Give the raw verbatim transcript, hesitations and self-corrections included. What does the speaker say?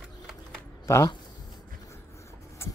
Tá?